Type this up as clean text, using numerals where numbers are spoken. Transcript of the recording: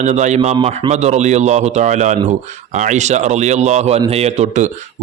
പറഞ്ഞതായി ഇമാം അഹ്മദ് റളിയല്ലാഹു തആല അൻഹു ആയിഷ റളിയല്ലാഹു അൻഹയെ തൊട്ട്.